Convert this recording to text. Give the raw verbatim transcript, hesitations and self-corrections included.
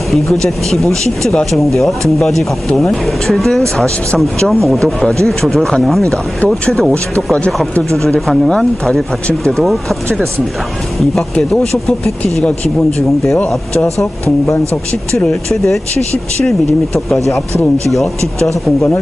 Executive 시트가 적용되어 등받이 각도는 최대 사십삼 점 오 도까지 조절 가능합니다. 또 최대 오십 도까지 각도 조절이 가능한 다리 받침대도 탑재됐습니다. 이 밖에도 쇼퍼 패키지가 기본 적용되어 앞좌석 동반석 시트를 최대 칠십칠 밀리미터까지 앞으로 움직여 뒷좌석 공간을